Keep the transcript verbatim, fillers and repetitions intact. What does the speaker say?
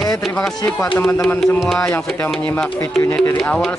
Oke, terima kasih buat teman-teman semua yang sudah menyimak videonya dari awal.